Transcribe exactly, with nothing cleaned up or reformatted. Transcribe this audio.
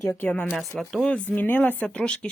Як я нанесла, то змінилася трошки.